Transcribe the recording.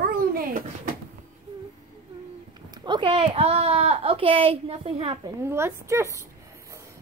Okay, nothing happened. Let's just.